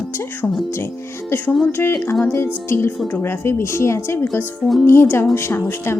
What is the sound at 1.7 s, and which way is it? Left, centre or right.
Speech, left.